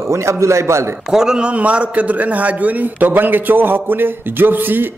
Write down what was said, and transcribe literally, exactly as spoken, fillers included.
Woni Abdoulaye Balde. Ko ɗon noon maaro keddoɗen ha joni to banggue coow hakkude Diop Sy.